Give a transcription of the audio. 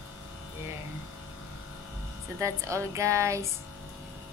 There. So that's all, guys.